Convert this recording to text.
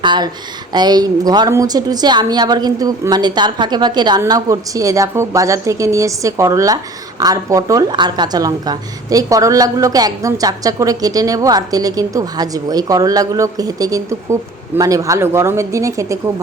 আর এই ঘর মুছে টুছে আমি আবার কিন্তু মানে তার ফাঁকে ফাঁকে রান্নাও করছি। এই দেখো বাজার থেকে নিয়ে এসছে করলা আর পটল আর কাঁচা লঙ্কা। তো এই করলাগুলোকে একদম চাকচাক করে কেটে নেব আর তেলে কিন্তু ভাজবো। এই করলাগুলো খেতে কিন্তু খুব মানে ভালো, গরমের দিনে খেতে খুব।